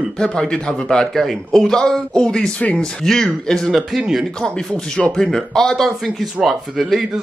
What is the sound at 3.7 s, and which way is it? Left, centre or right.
Speech, centre.